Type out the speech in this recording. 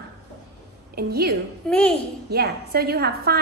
And you? Me. Yeah, so you have five.